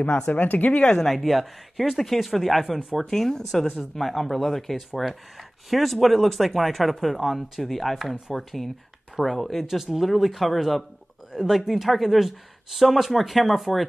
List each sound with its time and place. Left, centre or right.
0.3 s speech: left
0.8 s speech: centre
1.1 s speech: centre